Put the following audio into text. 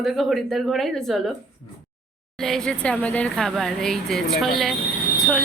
তোমাদেরকে হরিদ্বার ঘোরাই, তো চলো। চলে এসেছে আমাদের খাবার, এই যে ছোলে।